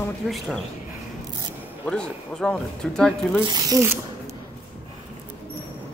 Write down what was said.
With your stuff? What is it? What's wrong with it? Too tight? Too loose? Loose.